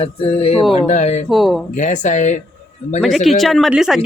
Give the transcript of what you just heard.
हे भांडं आहे, गॅस आहे. म्हणजे किचन मधली.